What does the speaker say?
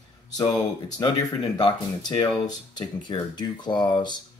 So it's no different than docking the tails, taking care of dew claws.